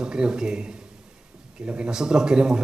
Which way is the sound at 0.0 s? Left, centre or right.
Centre.